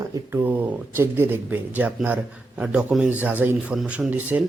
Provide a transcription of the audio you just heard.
একটু চেক দিয়ে দেখবে যে আপনার ডকুমেন্টস যা যা ইনফরমেশন দিচ্ছেন।